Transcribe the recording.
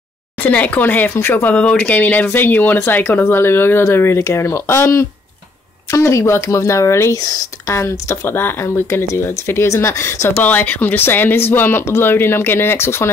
Internet Connor here from Shockwave of Ultra Gaming. Everything you want to say, Connor's like, I don't really care anymore. I'm gonna be working with Noah Released and stuff like that, and we're gonna do loads of videos and that. So bye. I'm just saying this is what I'm uploading. I'm getting an Xbox One.